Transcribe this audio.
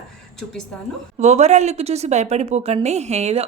చూపిస్తాను. Overall look చూసి భయపడిపోకండి, ఏదో.